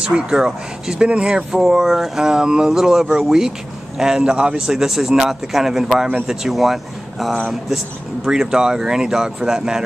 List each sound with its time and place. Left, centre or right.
0.0 s speech: centre
8.3 s speech: centre